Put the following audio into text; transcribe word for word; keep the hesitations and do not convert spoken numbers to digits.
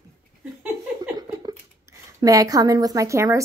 May I come in with my camera?